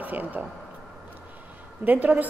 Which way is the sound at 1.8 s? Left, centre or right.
Right.